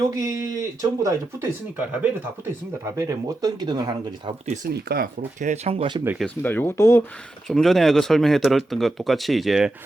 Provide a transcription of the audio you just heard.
여기 전부 다 이제 붙어 있으니까 라벨에 다 붙어 있습니다. 라벨에 뭐 어떤 기능을 하는 건지 다 붙어 있으니까 그렇게 참고하시면 되겠습니다. 요것도 좀 전에 그 설명해 드렸던 것 똑같이 이제